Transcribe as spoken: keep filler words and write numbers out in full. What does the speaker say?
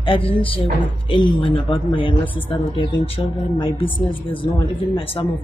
I didn't share with anyone about my younger sister not having children, my business, there's no one, even my some of.